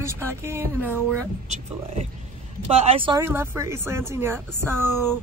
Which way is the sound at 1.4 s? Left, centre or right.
Right.